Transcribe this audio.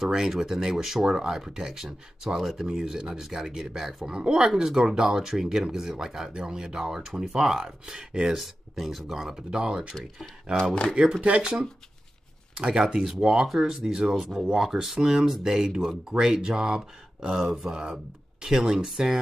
The range with, and they were short of eye protection, so I let them use it, and I just got to get it back from them. Or I can just go to Dollar Tree and get them, because they're only $1.25 as things have gone up at the Dollar Tree. With your ear protection, I got these Walkers. These are those Walker Slims. They do a great job of killing sound.